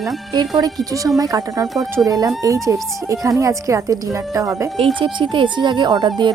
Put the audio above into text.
এরপরে কিছু সময় কাটানোর পর চলে এলাম HFC। এখানেই আজকে রাতের ডিনারটা হবে। HFC-তে এসে আগে অর্ডার দিয়ে।